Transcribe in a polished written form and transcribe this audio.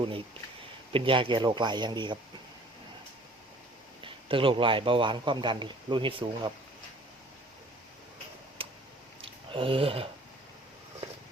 นี่ เป็นยาแก้โรคหลายอย่างดีครับ ทั้งโรคหลายเบาหวานความดันโลหิตสูงครับ เออ